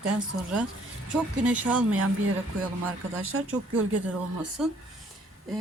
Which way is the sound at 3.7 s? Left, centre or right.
Right.